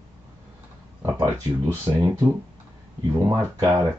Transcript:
A partir do centro e vou marcar.